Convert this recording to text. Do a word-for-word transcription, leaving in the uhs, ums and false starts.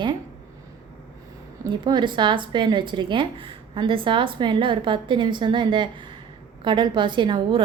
இப்போ ஒரு சாஸ்பேன் வச்சுருக்கேன். அந்த சாஸ்பேனில் ஒரு பத்து நிமிஷம் தான் இந்த கடல் பாசியை நான் ஊற.